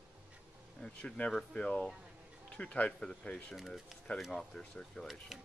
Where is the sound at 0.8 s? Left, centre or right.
Centre.